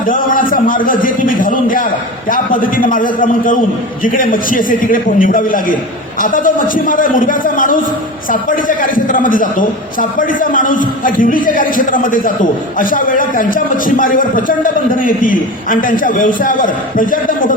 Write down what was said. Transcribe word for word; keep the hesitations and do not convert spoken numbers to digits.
दळणवळणाचा मार्ग जे तुम्ही घालून द्याल, त्या पद्धतीने मार्गक्रमण करून जिकडे मच्छी असेल तिकडे निवडावी लागेल. आता जो मच्छीमार आहे, मुरब्याचा माणूस सातपाटीच्या कार्यक्षेत्रामध्ये जातो, सातपाटीचा माणूस हा घिवलीच्या कार्यक्षेत्रामध्ये जातो. अशा वेळेला त्यांच्या मच्छीमारीवर प्रचंड बंधनं येतील आणि त्यांच्या व्यवसायावर प्रचंड मोठं.